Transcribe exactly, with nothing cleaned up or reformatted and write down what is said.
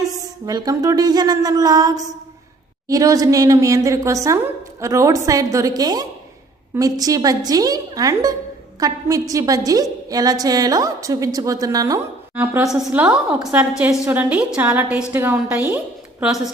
Welcome to D J Nandan vlogs. ఈరోజు నేను మీ అందరి కోసం రోడ్ సైడ్ దొరికే మిర్చి బజ్జీ అండ్ కట్ మిర్చి బజ్జీ ఎలా చేయాలో చూపించబోతున్నాను. ఆ ప్రాసెస్లో ఒకసారి చేసి చూడండి, చాలా టేస్ట్గా ఉంటాయి. ప్రాసెస్.